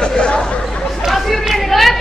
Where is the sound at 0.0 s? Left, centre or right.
Left.